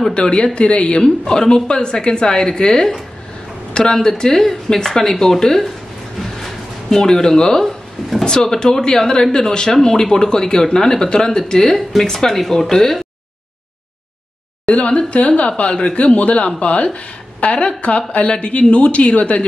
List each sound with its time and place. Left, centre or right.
0.1 s a woman's voice: left
1.0 s speech: left
6.3 s music: centre
7.1 s speech: left
8.7 s speech: left
14.7 s speech: left